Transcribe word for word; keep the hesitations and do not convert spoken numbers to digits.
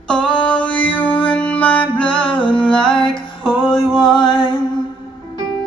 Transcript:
Oh, you're in my blood like holy wine.